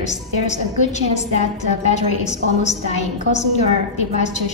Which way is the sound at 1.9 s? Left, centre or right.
Left.